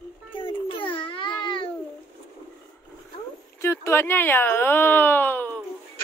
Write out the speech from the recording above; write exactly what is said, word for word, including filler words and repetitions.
Chú Tuấn nha giờ.